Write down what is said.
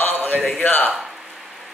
Mọi người thấy chưa?